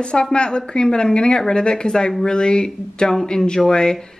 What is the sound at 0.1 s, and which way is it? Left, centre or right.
A woman's voice, left.